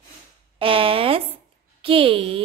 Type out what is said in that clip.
S K.